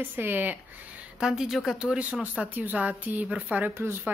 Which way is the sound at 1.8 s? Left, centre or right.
Centre.